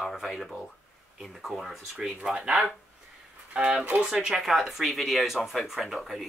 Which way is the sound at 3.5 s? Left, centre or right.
Right.